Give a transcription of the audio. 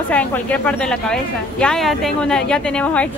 O sea, en cualquier parte de la cabeza. Ya tenemos.